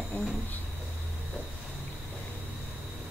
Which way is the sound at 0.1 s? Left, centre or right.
Left.